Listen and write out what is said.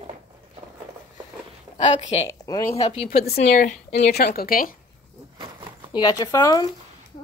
Okay, let me help you put this in your trunk, okay? You got your phone?